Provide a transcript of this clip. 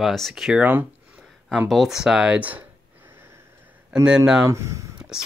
Secure them on both sides. And then